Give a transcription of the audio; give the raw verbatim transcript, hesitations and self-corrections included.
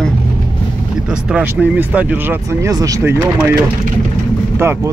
Какие-то страшные места, держаться не за что, ё-моё. Так, вот.